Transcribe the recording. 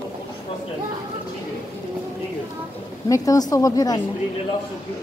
McDonald's'ta olabilir anne.